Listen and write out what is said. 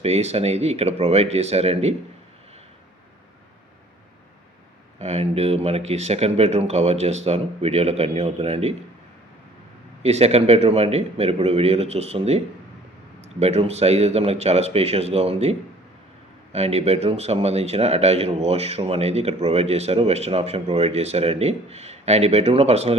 Space అనేది ఇక్కడ provide చేశారండి. అండ్ మనకి second bedroom cover చేస్తాను, వీడియోలో కంటిన్యూ అవుతుందండి. ఈ సెకండ్ బెడ్రూమ్ అండి మీరు ఇప్పుడు వీడియోలో చూస్తుంది. బెడ్రూమ్ సైజ్ అయితే మనకి చాలా స్పేషియస్గా ఉంది. అండ్ ఈ బెడ్రూమ్కి సంబంధించిన అటాచ్డ్ వాష్రూమ్ అనేది ఇక్కడ ప్రొవైడ్ చేశారు. Western option provide చేశారండి. అండ్ ఈ బెడ్రూమ్లో పర్సనల్.